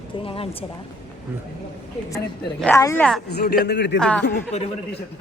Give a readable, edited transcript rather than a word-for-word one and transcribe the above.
ഞാൻ കാണിച്ചുതരാം. അല്ല. 30 രൂപ.